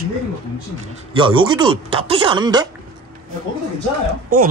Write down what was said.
비 내린 거 돈치네. 야, 여기도 나쁘지 않은데? 야, 거기도 괜찮아요.